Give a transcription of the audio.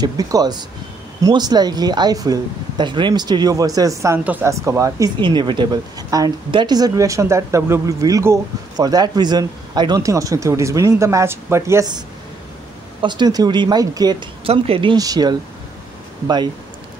Because most likely I feel that Rey Mysterio versus Santos Escobar is inevitable, and that is a direction that WWE will go. For that reason, I don't think Austin Theory is winning the match, but yes, Austin Theory might get some credential by